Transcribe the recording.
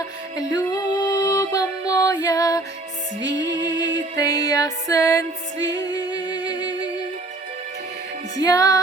Люба моя, світе ясен цвіт. Я.